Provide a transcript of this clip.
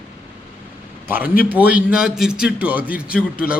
പറഞ്ഞു പോയി ഇന്നാ തിരിച്ചിട്ടുവോ? തിരിച്ചു കിട്ടൂല.